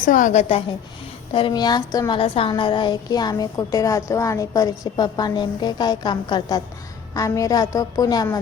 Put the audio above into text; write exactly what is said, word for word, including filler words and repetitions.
स्वागत आहे. तर मी आज तुम्हाला सांगणार आहे की आम्ही कुठे राहतो आणि परीचे पप्पा नेमके काय काम करतात. आम्ही राहतो पुण्यामध्ये.